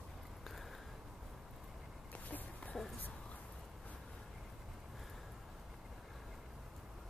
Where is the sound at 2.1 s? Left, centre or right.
Left.